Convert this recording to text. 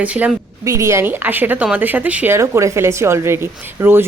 করেছিলাম বিরিয়ানি, আর সেটা তোমাদের সাথে শেয়ারও করে ফেলেছি অলরেডি। রোজ।